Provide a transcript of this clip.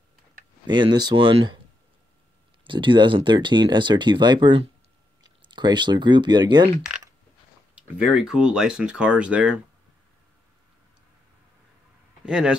And this one is a 2013 SRT Viper, Chrysler Group yet again. Very cool licensed cars there. And as